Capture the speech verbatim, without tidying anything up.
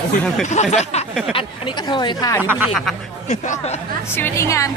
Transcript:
อันอันนี้ก็เทยค่ะอันนี้ผู้หญิง ชีวิตอีงาม